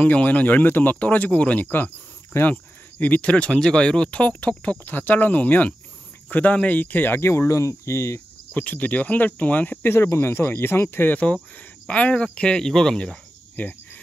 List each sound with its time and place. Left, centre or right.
0.0 s speech: left
3.4 s speech: centre; by 7.2 s left
7.2 s speech: left
8.5 s speech: left
9.8 s speech: left
11.9 s speech: left
13.6 s speech: left